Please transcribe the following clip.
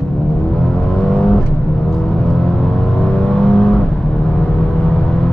(no speech)